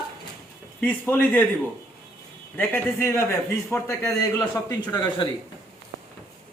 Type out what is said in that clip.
Piece পলি দিয়ে দিব। দেখাইতেছি এইভাবে পিস প্রত্যেকটা, এগুলো সব 300 টাকার শাড়ি।